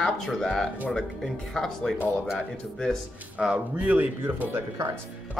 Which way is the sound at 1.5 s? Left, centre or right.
Centre.